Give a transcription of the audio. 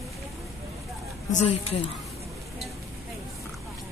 زي كده.